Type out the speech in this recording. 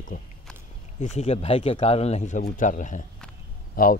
को इसी के भय के कारण नहीं सब उतर रहे हैं। और।